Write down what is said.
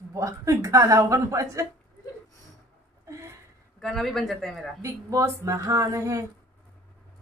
गाना वन मजे। गाना भी बन जाता है मेरा। Big Boss महान है।